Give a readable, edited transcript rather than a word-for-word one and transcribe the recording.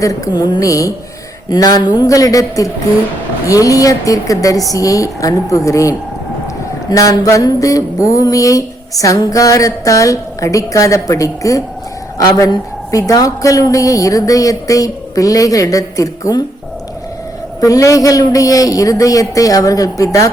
முன்னே நான் உங்களிடத்திற்கு எலியா தீர்க்கதரிசியை அனுப்புகிறேன். நான் வந்து பூமியை சங்காரத்தால் அடிக்காதபடிக்கு அவன் பிதாக்களுடைய இருதயத்தை பிள்ளைகளிடத்திற்கும் பிள்ளைகளுடைய இருதயத்தை அவர்கள் பிதா.